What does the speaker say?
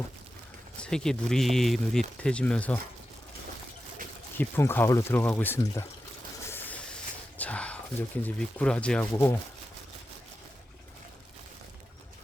색이 누릿누릿해지면서 깊은 가을로 들어가고 있습니다. 자, 이렇게 이제 미꾸라지하고.